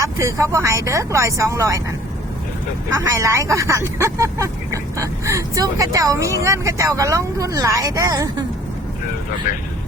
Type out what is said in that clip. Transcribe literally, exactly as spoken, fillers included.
บถือเขาบ่ให้เด้อร้อยสองร้อยนั่น เขาให้หลายกว่าหัน ซุ่มเขาเจ้ามีเงินเขาเจ้าก็ลงทุนหลายเด้อ เออนั่นแหละ